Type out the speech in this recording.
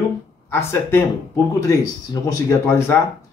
A setembro. Público 3, se não conseguir atualizar,